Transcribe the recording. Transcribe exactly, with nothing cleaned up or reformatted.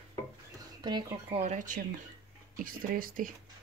Preko kore ćemo istresti.